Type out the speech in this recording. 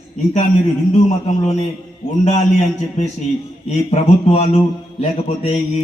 ఇంకా మీరు హిందూ మతంలోనే ఉండాలి అని చెప్పేసి ఈ ప్రభుత్వాలు లేకపోతే ఈ